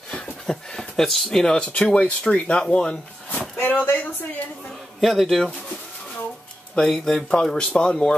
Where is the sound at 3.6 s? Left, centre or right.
Left.